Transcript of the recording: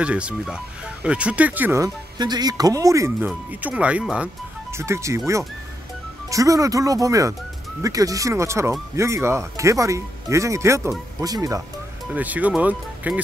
있습니다. 주택지는 현재 이 건물이 있는 이쪽 라인만 주택지이고요. 주변을 둘러보면 느껴지시는 것처럼 여기가 개발이 예정이 되었던 곳입니다. 근데 지금은 경기